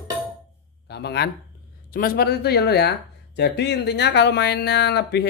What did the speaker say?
Gampang kan? Cuma seperti itu ya lur ya. Jadi intinya kalau mainnya lebih